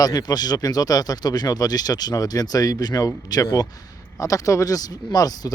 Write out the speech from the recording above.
Teraz mnie prosisz o 5 zł, a tak to byś miał 20 czy nawet więcej i byś miał ciepło. A tak to będzie mars tutaj.